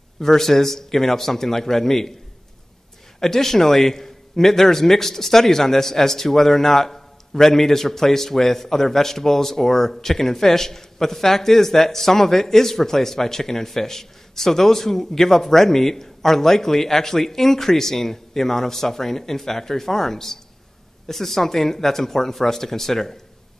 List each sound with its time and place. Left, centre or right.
0.2 s a man's voice: centre
3.2 s a man's voice: centre